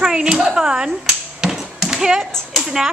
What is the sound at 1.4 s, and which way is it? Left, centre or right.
Tap, centre.